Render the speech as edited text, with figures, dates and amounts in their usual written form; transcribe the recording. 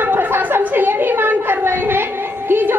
प्रशासन से ये भी मांग कर रहे हैं कि जो।